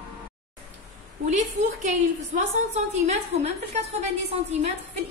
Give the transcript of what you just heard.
و les fours كاينين في 60 سنتيمتر و même في 90 سنتيمتر في.